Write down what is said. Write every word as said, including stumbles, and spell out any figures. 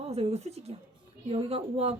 그래서 여기가 수직이야. 여기가 O하고.